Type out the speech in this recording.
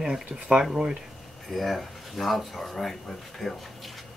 Active thyroid? Yeah, now it's all right with the pill.